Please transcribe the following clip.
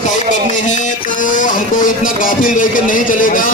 सफाई करनी है तो हमको इतना गाफिल रह के नहीं चलेगा।